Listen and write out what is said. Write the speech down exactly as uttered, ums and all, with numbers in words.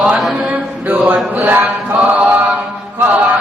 น ดูดเมืองทอง ขอ